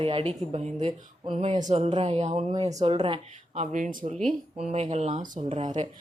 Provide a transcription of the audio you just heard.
அடிக்கு பயந்து உண்மையை சொல்கிறேன் ஐயா, உண்மையை சொல்கிறேன் அப்படின்னு சொல்லி உண்மைகள்லாம் சொல்கிறாரு.